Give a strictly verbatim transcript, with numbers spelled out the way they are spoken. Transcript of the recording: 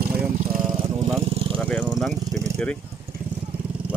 Ngayon sa Anonang, Barangay Anonang Cemetery.